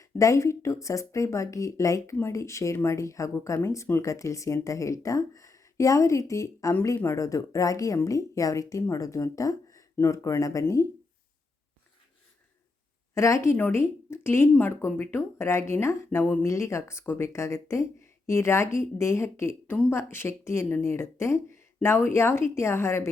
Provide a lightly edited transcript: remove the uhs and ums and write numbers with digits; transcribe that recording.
ದಯವಿಟ್ಟು ಸಬ್ಸ್ಕ್ರೈಬ್ ಆಗಿ, ಲೈಕ್ ಮಾಡಿ, ಶೇರ್ ಮಾಡಿ ಹಾಗೂ ಕಮೆಂಟ್ಸ್ ಮೂಲಕ ತಿಳಿಸಿ ಅಂತ ಹೇಳ್ತಾ, ಯಾವ ರೀತಿ ಅಂಬ್ಲಿ ಮಾಡೋದು, ರಾಗಿ ಅಂಬ್ಲಿ ಯಾವ ರೀತಿ ಮಾಡೋದು ಅಂತ ನೋಡ್ಕೊಳ್ಳೋಣ ಬನ್ನಿ. ರಾಗಿ ನೋಡಿ ಕ್ಲೀನ್ ಮಾಡ್ಕೊಂಬಿಟ್ಟು ರಾಗಿನ ನಾವು ಮಿಲ್ಲಿಗೆ ಹಾಕಿಸ್ಕೋಬೇಕಾಗತ್ತೆ. ಈ ರಾಗಿ ದೇಹಕ್ಕೆ ತುಂಬ ಶಕ್ತಿಯನ್ನು ನೀಡುತ್ತೆ. ನಾವು ಯಾವ ರೀತಿ ಆಹಾರ.